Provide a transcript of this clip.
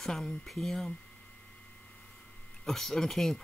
Something p.m. Oh, 17.